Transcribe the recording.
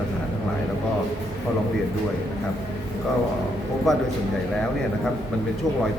ญหาทั้งหลายแล้วก็ข้อร้องเรียนด้วยนะครับ ก็พบว่าโดยส่วนใหญ่แล้วเนี่ยนะครับมันเป็นช่วงรอย